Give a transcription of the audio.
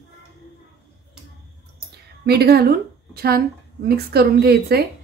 मीठ घालून छान मिक्स करून घ्यायचे.